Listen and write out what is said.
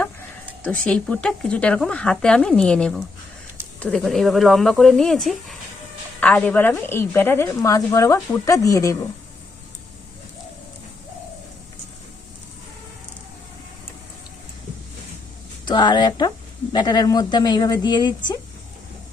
তো সেই পুরটা কিছুটা এরকম হাতে আমি নিয়ে নেব। তো দেখুন, এইভাবে লম্বা করে নিয়েছি। আর এবার আমি এই ব্যাটারের মাঝ বরাবর পুরটা দিয়ে দেব। তো আরও একটা ব্যাটারের মধ্যে আমি এইভাবে দিয়ে দিচ্ছি।